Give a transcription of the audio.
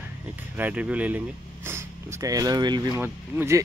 एक ride review ले लेंगे। तो उसका एलॉय व्हील भी मुझे।